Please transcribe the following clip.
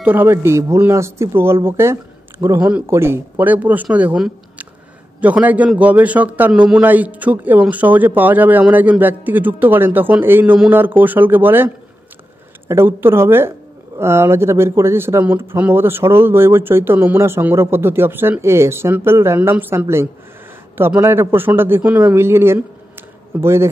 উত্তর হবে ডি, ভুলনাস্তি প্রকল্পকে গ্রহণ করি। পরের প্রশ্ন দেখুন, যখন একজন গবেষক তার নমুনা ইচ্ছুক এবং সহজে পাওয়া যাবে এমন একজন ব্যক্তিকে যুক্ত করেন তখন এই নমুনার কৌশলকে বলে। এটা উত্তর হবে আমরা যেটা বের করেছি সেটা সম্ভবত সরল দৈব চৈত নমুনা সংগ্রহ পদ্ধতি, option A, simple random sampling. তো আপনারা এটা প্রশ্নটা দেখুন এবং মিলিয়ে নিন বইয়ে দেখে।